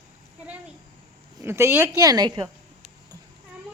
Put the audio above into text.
રવિ. તો એ ક્યાં નાખ્યો?